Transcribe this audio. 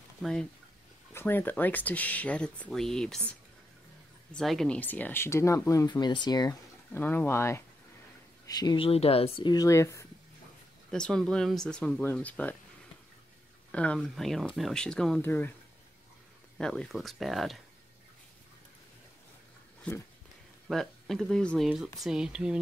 My plant that likes to shed its leaves. Zygonisia. She did not bloom for me this year. I don't know why. She usually does. Usually if this one blooms, this one blooms, but I don't know. She's going through. That leaf looks bad. But look at these leaves. Let's see. Do we have